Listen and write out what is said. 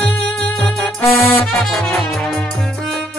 (no speech)